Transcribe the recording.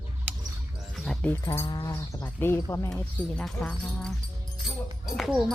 สวัสดีค่ะ สวัสดีพ่อแม่ FC นะคะ ครู